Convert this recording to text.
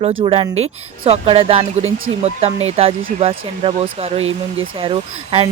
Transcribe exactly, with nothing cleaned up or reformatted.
చూడండి. సో అక్కడ దాని గురించి మొత్తం నేతాజీ సుభాష్ చంద్రబోస్ గారు ఏమేమి చేశారు అండ్.